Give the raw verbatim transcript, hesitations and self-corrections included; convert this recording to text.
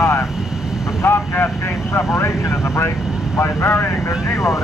Time. The Tomcats gained separation in the break by varying their G-load.